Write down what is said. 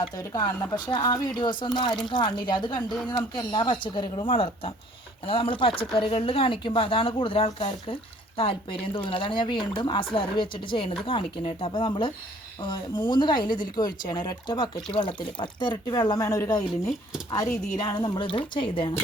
കാണണം. പക്ഷേ ആ വീഡിയോസൊന്നും ആരും കാണില്ല. അത് കണ്ടു കഴിഞ്ഞാൽ നമുക്ക് എല്ലാ പച്ചക്കറികളും വളർത്താം. എന്നാൽ നമ്മൾ പച്ചക്കറികളിൽ കാണിക്കുമ്പോൾ അതാണ് കൂടുതൽ ആൾക്കാർക്ക് താല്പര്യം തോന്നുന്നത്. അതാണ് ഞാൻ വീണ്ടും ആ സ്ലറി വെച്ചിട്ട് ചെയ്യുന്നത് കാണിക്കുന്നത് കേട്ടോ. അപ്പോൾ നമ്മൾ 3 കയ്യിൽ ഇതിലേക്ക് ഒഴിച്ചാണ്. ഒരൊറ്റ ബക്കറ്റ് വെള്ളത്തിൽ 10 ഇരട്ടി വെള്ളം വേണം ഒരു കയ്യിലിന്. ആ രീതിയിലാണ് നമ്മളിത് ചെയ്തതാണ്.